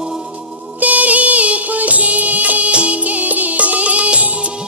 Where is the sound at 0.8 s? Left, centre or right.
Right.